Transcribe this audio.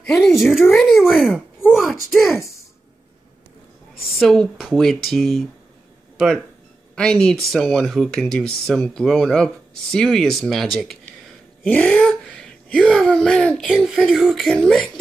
Any juju anywhere. Watch this. So pretty. But I need someone who can do some grown-up, serious magic. Yeah? You ever met an infant who can make